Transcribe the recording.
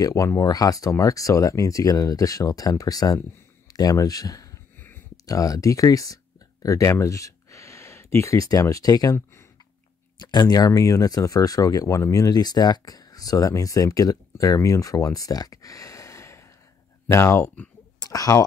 Get one more hostile mark, so that means you get an additional 10% damage decrease, or decreased damage taken. And the army units in the first row get one immunity stack, so that means they're immune for one stack. Now, how